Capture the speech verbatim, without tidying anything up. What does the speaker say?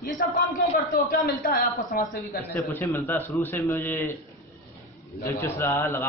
ये सब काम क्यों करते हो, क्या मिलता है आपको समाज सेवी करने से? इससे कुछ नहीं मिलता, शुरू से मुझे दिलचस्प रहा, लगा।